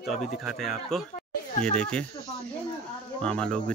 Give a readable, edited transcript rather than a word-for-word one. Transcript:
तो अभी दिखाते हैं आपको, ये देखिए मामा लोग भी।